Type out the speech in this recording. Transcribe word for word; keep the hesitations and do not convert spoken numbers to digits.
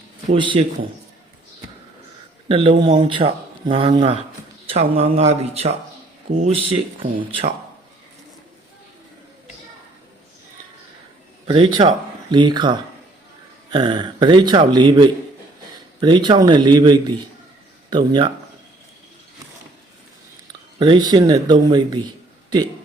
ကိုး ရှစ်ခွန်နှလုံးပေါင်းခြောက် ငါး ငါး ခြောက် ငါး ငါးသည်ခြောက် ကိုး ရှစ်ခွန်ခြောက်ပရိခြောက် လေးခါအဲပရိခြောက် လေးပိတ်ပရိခြောက်နဲ့လေးပိတ်သည်သုညပရိရှစ်နဲ့သုံးပိတ်သည်တစ်။